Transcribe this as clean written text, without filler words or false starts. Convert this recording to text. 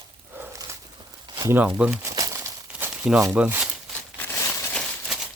พี่น้องเบิ่ง พี่น้องเบิ่ง